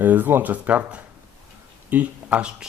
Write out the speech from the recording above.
Złącze SCART i aż